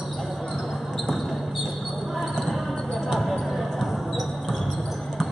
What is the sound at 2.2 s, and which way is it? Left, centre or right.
Basketball bounce, centre.